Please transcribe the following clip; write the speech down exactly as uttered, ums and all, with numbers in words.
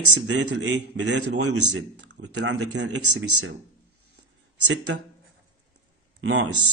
X بدلالة الايه؟ بدلالة ال Y وال Z، وبالتالي عندك هنا ال X بيساوي ستة ناقص.